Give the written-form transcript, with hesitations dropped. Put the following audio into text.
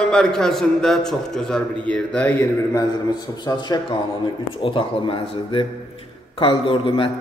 Mərkəzində çox gözəl bir yerdə yeni bir mənzilimiz çıxıb satışa, qanuni 3 otaqlı mənzildir. Koridordur,